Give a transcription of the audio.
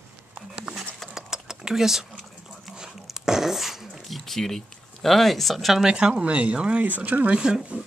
Give me a kiss. You cutie. Alright, stop trying to make out with me. Alright, stop trying to make out.